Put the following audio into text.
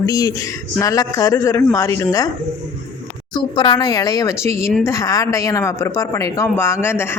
முடி நல்லா கருகருன்னு மாறிடுங்க. சூப்பரான இலையை வச்சு இந்த ஹேர் டையை நம்ம ப்ரிப்பேர் பண்ணியிருக்கோம். வாங்க இந்த.